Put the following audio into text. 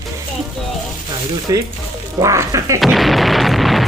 แกะเลย ไหนดูซิว้าย